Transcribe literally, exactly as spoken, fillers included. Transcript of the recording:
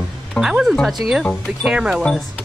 I wasn't touching you. The camera was.